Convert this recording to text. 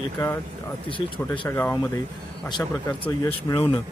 एका अतिशय छोट्याशा गावामध्ये अशा प्रकारचं यश मिळवणं.